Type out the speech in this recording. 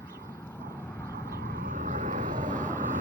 (no speech)